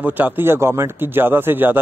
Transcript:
वो चाहती है गवर्नमेंट की ज़्यादा से ज़्यादा।